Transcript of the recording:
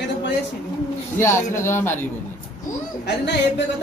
ପଳେଇ ଆସିନି। ସିଏ ଆସିଲେ ଜମା ମାରିବନି। ଆରେ ନା, ଏବେ କଥା।